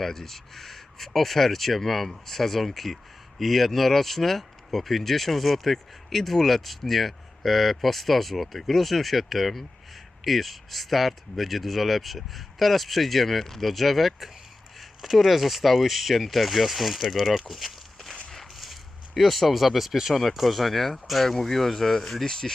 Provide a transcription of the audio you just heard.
Sadzić. W ofercie mam sadzonki jednoroczne po 50 zł i dwuletnie po 100 zł. Różnią się tym, iż start będzie dużo lepszy. Teraz przejdziemy do drzewek, które zostały ścięte wiosną tego roku. Już są zabezpieczone korzenie. Tak jak mówiłem, że liści